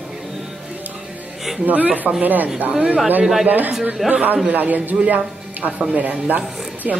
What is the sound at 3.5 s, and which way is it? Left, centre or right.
Speech, right.